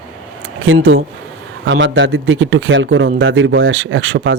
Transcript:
কিন্তু আমার দাদির দিকে একটু খেয়াল করুন, দাদির বয়স 105।